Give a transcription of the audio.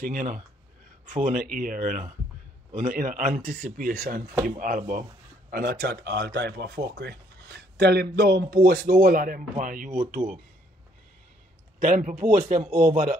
Thing, you know, for the ear, you know. You know, in anticipation for him album and I chat all type of fuckery. Tell him don't post the whole of them on YouTube. Tell him to post them over the